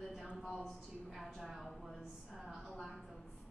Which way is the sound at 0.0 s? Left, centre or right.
Centre.